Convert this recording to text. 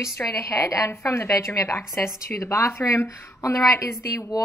Straight ahead, and from the bedroom you have access to the bathroom. On the right is the